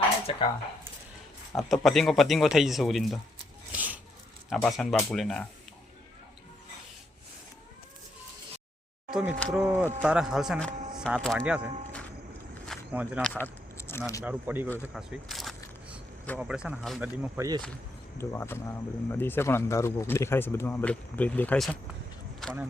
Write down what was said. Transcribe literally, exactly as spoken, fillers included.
ચકા, આ તો પતિંગો પતિંગો થઈ જશે ઉરીને તો. આ પાછા બાપુ લઈને આવ્યા. તો મિત્રો, અત્યારે હાલ છે ને સાત વાગ્યા છે, સાંજના સાત, અને અંધારું પડી ગયું છે ખાસું. તો આપણે છે ને હાલ નદીમાં ફરીએ છીએ. જો આ તમે આ બધું નદી છે, પણ અંધારું બહુ દેખાય છે બધું. આ બધું બ્રિજ દેખાય છે પણ.